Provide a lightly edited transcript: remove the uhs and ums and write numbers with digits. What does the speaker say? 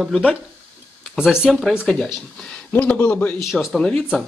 Наблюдать за всем происходящим. Нужно было бы еще остановиться.